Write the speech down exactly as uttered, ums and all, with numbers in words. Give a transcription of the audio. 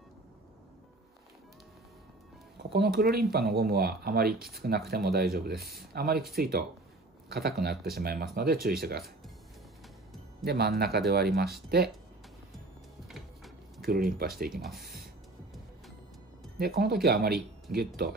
ここのくるりんぱのゴムはあまりきつくなくても大丈夫です。あまりきついと硬くなってしまいますので注意してください。で、真ん中で割りまして、くるりんぱしていきます。で、この時はあまりギュッと